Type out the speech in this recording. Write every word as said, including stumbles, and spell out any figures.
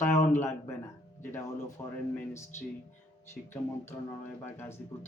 লাগবে না, যেটা হলো ফরেন মিনিস্ট্রি, শিক্ষা মন্ত্রণালয় বা গাজীপুর।